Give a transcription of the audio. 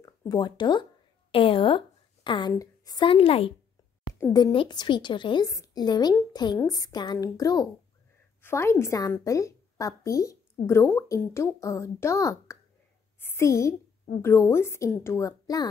Water, air and sunlight. The next feature is living things can grow. For example, puppy grow into a dog. Seed grows into a plant.